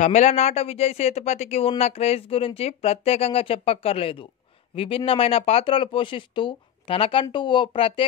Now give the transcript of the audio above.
తమిళనాట విజయ్ సేతుపతికి ఉన్న క్రేజ్ గురించి ప్రత్యేకంగా చెప్పక్కర్లేదు. విభిన్నమైన పాత్రలు పోషిస్తూ తనకంటూ ఓ ప్రత్యేక.